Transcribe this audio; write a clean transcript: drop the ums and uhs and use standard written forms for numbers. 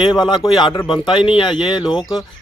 ये वाला कोई आर्डर बनता ही नहीं है। ये लोग।